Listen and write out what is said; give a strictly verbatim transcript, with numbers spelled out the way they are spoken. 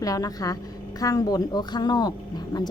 แล้วนะคะ ข้างบนโอ้ข้างนอกนะมัน